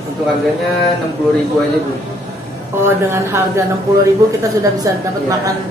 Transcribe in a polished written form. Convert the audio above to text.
Untuk harganya 60.000 aja, Bu. Oh, dengan harga 60.000 kita sudah bisa dapat makan.